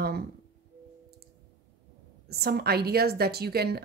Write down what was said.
Some ideas that you can